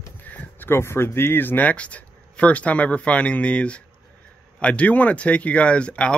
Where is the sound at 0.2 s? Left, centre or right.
Left.